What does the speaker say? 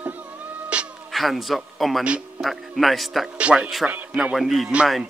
Hands up on my back, nice stack, white trap. Now I need mine.